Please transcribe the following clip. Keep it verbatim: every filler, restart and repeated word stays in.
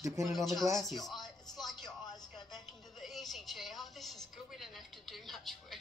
Depending on the glasses. Eye, it's like your eyes go back into the easy chair. Oh, this is good. We don't have to do much work.